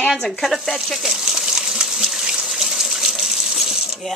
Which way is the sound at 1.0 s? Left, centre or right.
Centre.